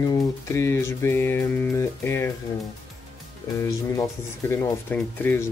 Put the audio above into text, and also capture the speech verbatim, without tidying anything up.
Três B M R as mil novecentos e cinquenta e nove, tenho três.